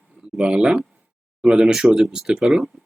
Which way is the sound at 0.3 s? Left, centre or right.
Centre.